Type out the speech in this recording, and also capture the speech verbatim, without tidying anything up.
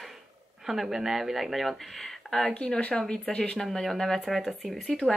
Vannak benne elvileg nagyon kínosan vicces és nem nagyon nevetsz rajta című szituációk.